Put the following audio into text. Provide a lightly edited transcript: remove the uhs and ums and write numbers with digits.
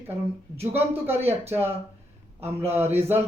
কারণ যুগান্তকারী একটা আমরা রেজাল্ট।